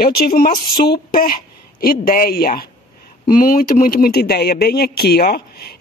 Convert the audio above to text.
Eu tive uma super ideia. Muito, muito, muita ideia. Bem aqui, ó.